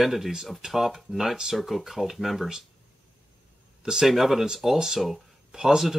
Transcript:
Identities of top Ninth Circle cult members. The same evidence also positively.